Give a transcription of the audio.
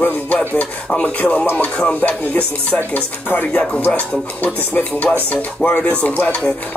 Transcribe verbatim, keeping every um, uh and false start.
Really weapon. I'ma kill him, I'ma come back and get some seconds. Cardiac arrest him with the Smith and Wesson. Word is a weapon.